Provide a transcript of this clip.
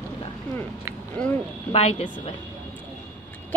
ल बाई त्यसो भए।